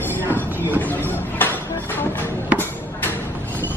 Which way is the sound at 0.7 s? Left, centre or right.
Left.